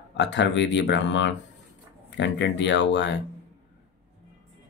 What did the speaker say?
अथर्ववेदीय ब्राह्मण कंटेंट दिया हुआ है।